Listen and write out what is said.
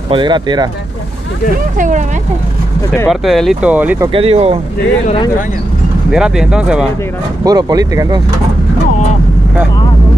O de gratis era. Sí, seguramente. De parte de Lito, Lito, ¿qué digo? De Lito Araña. De gratis entonces va. Sí, de gratis. Puro política entonces. No.